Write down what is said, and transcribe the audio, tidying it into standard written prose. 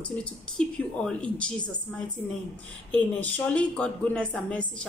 Continue to keep you all in Jesus' mighty name. Amen. Surely God goodness and mercy shall